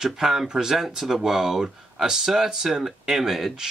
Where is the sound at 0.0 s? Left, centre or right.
Centre.